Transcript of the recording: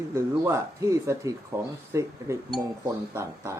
หรือว่าที่สถิตของสิริมงคลต่างๆ